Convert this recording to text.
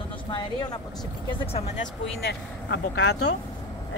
Οσμαερίων από τις σηπτικές δεξαμενές που είναι από κάτω.